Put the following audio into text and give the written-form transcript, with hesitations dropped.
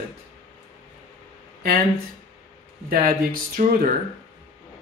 And that the extruder